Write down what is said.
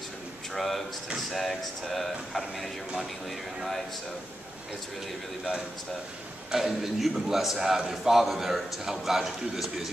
From drugs to sex to how to manage your money later in life. So it's really, really valuable stuff. And you've been blessed to have your father there to help guide you through this because